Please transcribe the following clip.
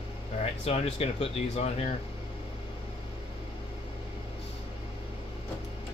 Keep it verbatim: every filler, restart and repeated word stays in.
All right, so I'm just gonna put these on here.